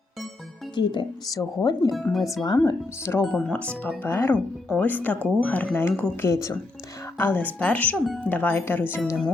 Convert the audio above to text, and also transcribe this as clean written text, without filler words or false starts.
Діти, сьогодні ми з вами зробимо з паперу ось таку гарненьку кицю. Але спершу давайте розімнемо.